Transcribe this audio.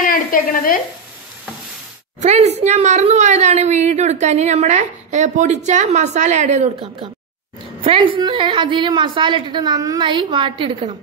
എടുത്തേക്കണത്. Friends, ഞാൻ മറന്നുപോയതാണ് video എടുക്കാൻ. നമ്മുടെ പൊടിച്ച മസാല ആഡ് ചെയ്ത് കൊടുക്കാം. ഫ്രണ്ട്സ്, അതിൽ മസാല ഇട്ടിട്ട് നന്നായി വാട്ടിയെടുക്കണം.